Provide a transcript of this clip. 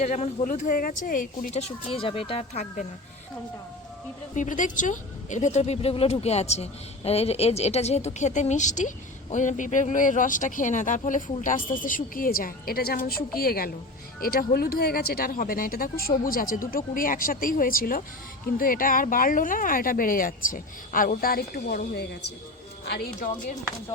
যেমন হলুদ হয়ে গেছে, এই কুড়িটা শুকিয়ে যাবে, এটা আর থাকবে না। পিঁপড়ে দেখছো, এর ভেতর পিঁপড়েগুলো ঢুকে আছে। এটা যেহেতু খেতে মিষ্টি, ওই জন্য পিঁপড়েগুলো এর রসটা খেয়ে নেয়, তার ফলে ফুলটা আস্তে আস্তে শুকিয়ে যায়। এটা যেমন শুকিয়ে গেল, এটা হলুদ হয়ে গেছে, এটা আর হবে না। এটা দেখো সবুজ আছে, দুটো কুড়ি একসাথেই হয়েছিল, কিন্তু এটা আর বাড়লো না, আর এটা বেড়ে যাচ্ছে। আর ওটা আর একটু বড় হয়ে গেছে। আর এই ডগের।